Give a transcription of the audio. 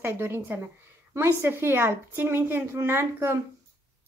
E dorința mea. Măi, să fie alb. Țin minte într-un an că